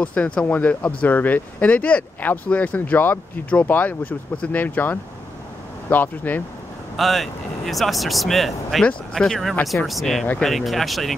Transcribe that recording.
Send someone to observe it, and they did. Absolutely excellent job. He drove by, which was, what's his name, John? The officer's name? It was Officer Smith. Smith? I can't remember his first name. I can't remember. Actually, I didn't.